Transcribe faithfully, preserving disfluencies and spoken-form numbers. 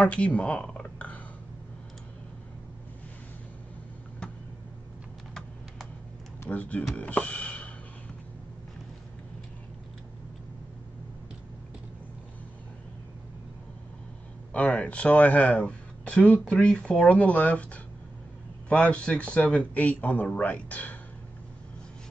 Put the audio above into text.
Marky Mark. Let's do this. All right, so I have two, three, four on the left, five, six, seven, eight on the right.